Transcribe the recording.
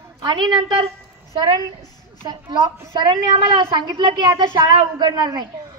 आणि नंतर सरांनी आम्हाला सांगितलं की आता शाळा उघडणार नाही.